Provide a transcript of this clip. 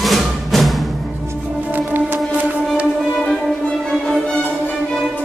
(no speech)